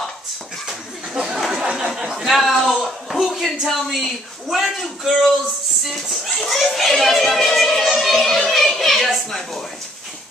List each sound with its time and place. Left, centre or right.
1.2 s a sound: centre
2.0 s speech: centre
2.2 s a child's voice: centre
5.9 s a child's voice: centre